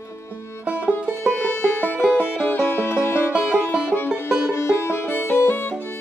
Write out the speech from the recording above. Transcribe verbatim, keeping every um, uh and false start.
(no speech)